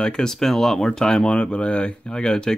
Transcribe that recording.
I could have spent a lot more time on it, but I got to take